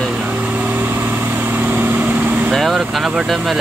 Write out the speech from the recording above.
Driver కనబడడమే.